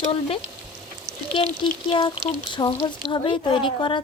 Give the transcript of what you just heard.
চলবে। চিকেন টিকিয়া খুব সহজভাবেই তৈরি করা।